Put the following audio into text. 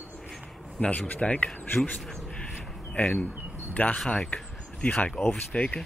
Naar Soestdijk, Soest. En die ga ik oversteken.